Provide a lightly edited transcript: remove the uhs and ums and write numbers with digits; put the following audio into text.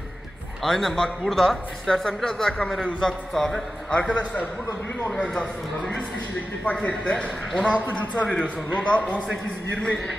Aynen bak burada. İstersen biraz daha kamerayı uzak tut abi. Arkadaşlar burada düğün organizasyonları 100 kişilik bir pakette 16 cuta veriyorsunuz. O da 18-20.